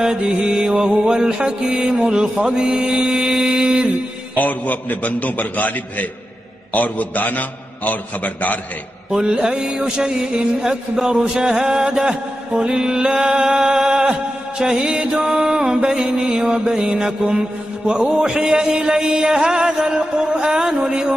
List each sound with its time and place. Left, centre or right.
0.0 s music: centre
3.4 s music: centre
4.4 s a man's voice: left
9.1 s music: centre